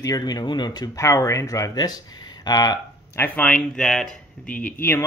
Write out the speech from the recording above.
The Arduino Uno to power and drive this. I find that the EMI